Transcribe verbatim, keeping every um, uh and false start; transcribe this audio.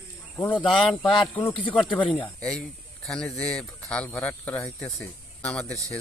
কোনো ধান পাট কোনো কিছু করতে পারি না। এইখানে যে খাল ভরাট করা হইতেছে আমাদের।